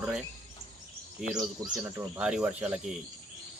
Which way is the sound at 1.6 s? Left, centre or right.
Centre.